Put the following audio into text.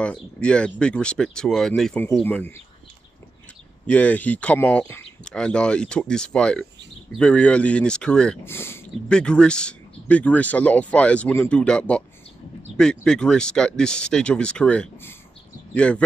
Yeah, big respect to Nathan Gorman. Yeah, he come out and he took this fight very early in his career. Big risk, big risk. A lot of fighters wouldn't do that, but big, big risk at this stage of his career. Yeah,